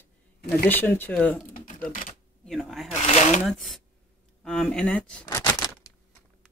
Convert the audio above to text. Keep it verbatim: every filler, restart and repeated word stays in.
In addition to the, you know, I have walnuts um, in it.